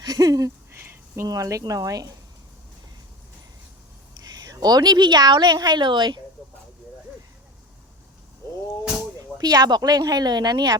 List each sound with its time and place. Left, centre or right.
0.0 s speech: right
0.7 s a sound: right
1.3 s speech: right
4.2 s a woman's voice: right
9.1 s speech: right